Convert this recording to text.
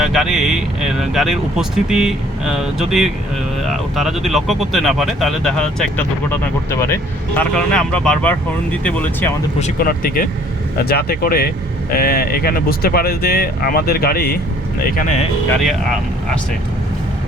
গাড়ির উপস্থিতি যদি তারা যদি লক্ষ্য করতে না পারে, তাহলে দেখা যাচ্ছে একটা দুর্ঘটনা ঘটতে পারে। তার কারণে আমরা বারবার হর্ন দিতে বলেছি আমাদের প্রশিক্ষণার্থীকে, যাতে করে এখানে বুঝতে পারে যে আমাদের গাড়ি এখানে গাড়ি আসে।